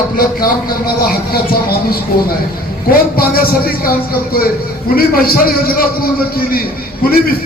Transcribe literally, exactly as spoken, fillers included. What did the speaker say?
आपलं काम करणारा हक्काचा माणूस कोण आहे, कोण पाण्यासाठी काम करतोय, कुणी म्हैसाळ योजना पूर्ण केली, कुणी.